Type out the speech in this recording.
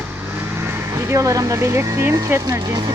Videolarımda belirttiğim Chetner cinsi.